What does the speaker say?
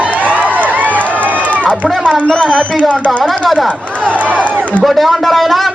అప్పుడే మనందరం హ్యాపీగా ఉంటాం, అవునా కాదా? ఇంకోటి ఏమంటారు ఆయన?